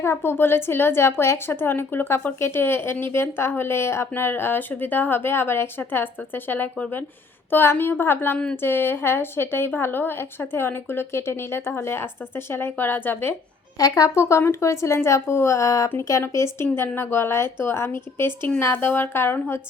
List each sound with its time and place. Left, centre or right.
0.0 s speech: left
13.7 s speech: left
16.3 s speech: left
16.7 s a woman's voice: left